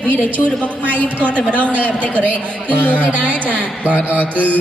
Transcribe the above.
វីដែលជួយរបស់ខ្មែរយើងផ្ទាល់តែម្ដងនៅប្រទេសកូរ៉េគឺលោកនេះដែរចា។ បាទគឺ។